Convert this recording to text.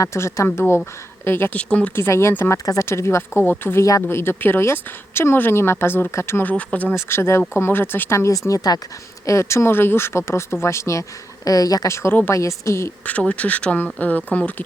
To, że tam było jakieś komórki zajęte, matka zaczerwiła w koło, tu wyjadły i dopiero jest, czy może nie ma pazurka, czy może uszkodzone skrzydełko, może coś tam jest nie tak, czy może już po prostu właśnie jakaś choroba jest i pszczoły czyszczą komórki.